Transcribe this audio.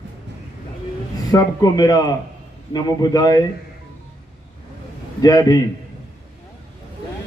सबको मेरा नमो बुद्धाय, जय भीम।